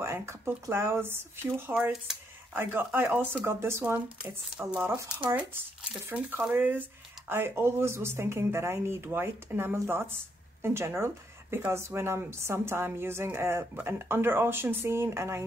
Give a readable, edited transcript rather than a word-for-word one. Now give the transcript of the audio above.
And couple clouds, few hearts. I also got this one. It's a lot of hearts, different colors. I always was thinking that I need white enamel dots in general, because when I'm sometime using an under ocean scene and I